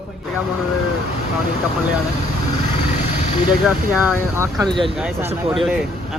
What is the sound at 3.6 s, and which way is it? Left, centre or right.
A man's voice, centre.